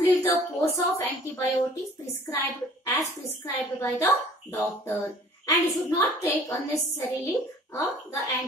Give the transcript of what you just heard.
Complete the course of antibiotics prescribed as prescribed by the doctor, and you should not take unnecessarily the